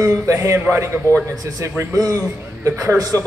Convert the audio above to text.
The handwriting of ordinances. It removed the curse of